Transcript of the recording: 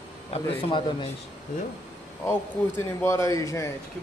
Olha aí, aproximadamente. Entendeu? Olha o curto indo embora aí, gente. Que